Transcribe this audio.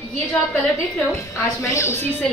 ये जो आप कलर देख रहे हो आज मैंने उसी से।